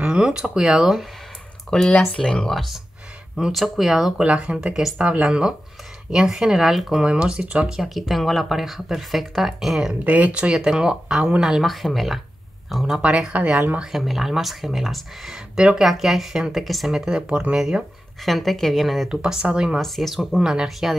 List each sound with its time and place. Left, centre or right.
0.0 s speech: centre
1.7 s speech: centre
3.3 s speech: centre
4.2 s speech: centre
7.6 s speech: centre
10.0 s speech: right; by 13.0 s centre
13.0 s speech: centre
13.9 s speech: centre
19.0 s speech: centre
19.8 s speech: centre
20.2 s speech: centre